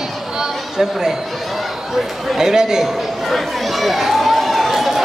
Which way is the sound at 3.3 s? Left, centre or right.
Centre.